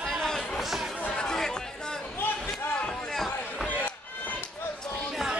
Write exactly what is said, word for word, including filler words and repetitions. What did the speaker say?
That's it. Stay low.